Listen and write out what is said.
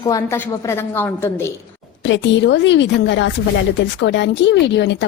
అంతా శుభప్రదంగా ఉంటుంది. ప్రతిరోజు ఈ విధంగా రాశి ఫలాలు తెలుసుకోవడానికి వీడియోని.